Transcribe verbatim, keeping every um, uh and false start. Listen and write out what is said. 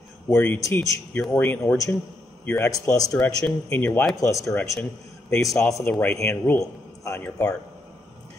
Where you teach your orient origin, your X plus direction, and your Y plus direction based off of the right hand rule on your part.